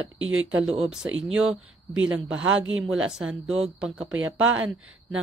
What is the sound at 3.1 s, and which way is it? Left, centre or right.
Speech, centre.